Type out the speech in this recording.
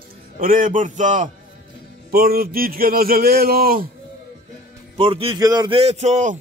Rebrca, prtičke na zeleno, prtičke na rdečo.